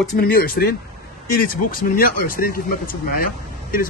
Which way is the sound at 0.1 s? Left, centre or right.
Left.